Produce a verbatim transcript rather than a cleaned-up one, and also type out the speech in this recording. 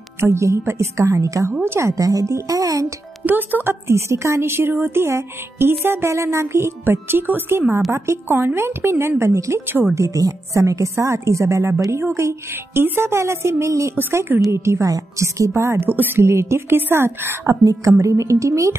और यहीं पर इस कहानी का हो जाता है दी एंड। दोस्तों, अब तीसरी कहानी शुरू होती है। इजाबेला नाम की एक बच्ची को उसके माँ बाप एक कॉन्वेंट में नन बनने के लिए छोड़ देते हैं। समय के साथ इजाबेला बड़ी हो गई। इजाबेला से मिलने उसका एक रिलेटिव आया, जिसके बाद वो उस रिलेटिव के साथ अपने कमरे में इंटीमेट।